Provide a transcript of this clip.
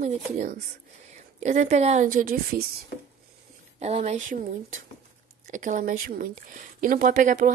Mãe da criança. Eu tento pegar antes, é difícil. Ela mexe muito. É que ela mexe muito. E não pode pegar pelo